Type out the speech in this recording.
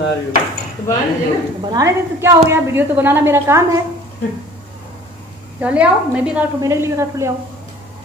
तो बनाने दे तो क्या हो गया, वीडियो तो बनाना मेरा काम है। चलो ले आओ, मैं भी काटूँ, मेरे लिए भी काटू ले आओ।